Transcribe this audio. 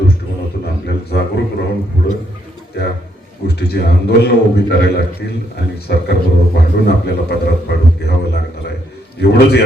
दृष्टिकोनातून आपल्याला जागरूक राहून पुढं त्या गोष्टीची आंदोलनं उभी करायला लागतील आणि सरकारबरोबर भांडून आपल्याला पदरात पाडून घ्यावं लागणार आहे. एवढंच.